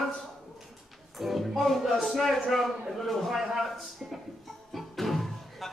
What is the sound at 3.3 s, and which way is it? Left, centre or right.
Speech, centre.